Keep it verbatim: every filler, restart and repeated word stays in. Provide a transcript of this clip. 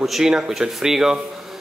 Cucina, qui c'è il frigo.